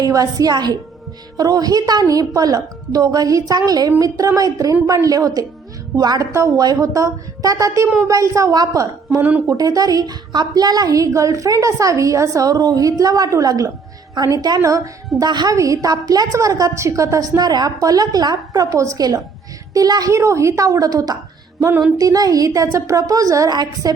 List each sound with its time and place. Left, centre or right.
0.0 s a woman's voice: right
15.5 s a woman's voice: right
23.5 s a woman's voice: right